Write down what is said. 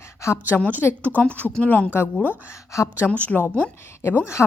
half চামচের একটু কম শুকনো লঙ্কা গুঁড়ো, হাফ চামচ লবণ এবং হাফ